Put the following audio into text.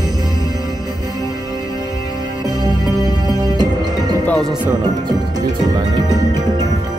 2750, beautiful landing.